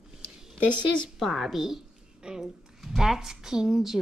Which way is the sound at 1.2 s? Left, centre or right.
Centre.